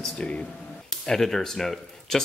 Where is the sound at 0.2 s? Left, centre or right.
Left.